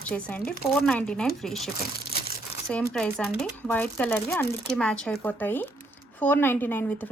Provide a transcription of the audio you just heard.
చేసేయండి. 499 free shipping, same price అండి. White కలర్వి అన్నిటికీ మ్యాచ్ అయిపోతాయి. 499 విత్.